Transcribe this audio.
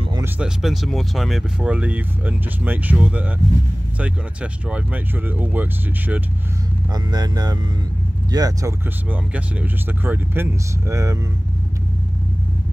I want to spend some more time here before I leave and just make sure that take it on a test drive, make sure that it all works as it should, and then yeah, tell the customer that I'm guessing it was just the corroded pins.